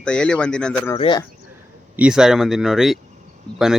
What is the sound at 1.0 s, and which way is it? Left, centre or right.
Speech, centre.